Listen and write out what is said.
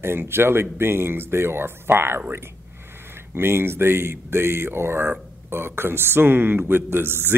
Angelic beings, they are fiery. Means they are consumed with the